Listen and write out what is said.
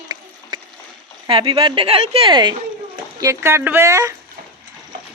Happy birthday কালকে cake কাটবে।